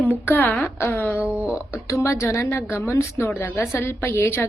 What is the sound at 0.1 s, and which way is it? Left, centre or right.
Speech, left.